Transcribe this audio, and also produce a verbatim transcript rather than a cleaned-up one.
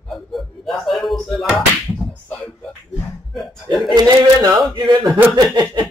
Já saiu você lá. Já saiu, cacete. Ele não quis nem ver não, não quis ver não.